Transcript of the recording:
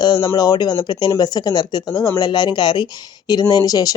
നമ്മൾ ഓടി വന്നപ്പോഴത്തേനും ബസ്സൊക്കെ നിർത്തി തന്നു. നമ്മളെല്ലാവരും കയറി ഇരുന്നതിന് ശേഷം.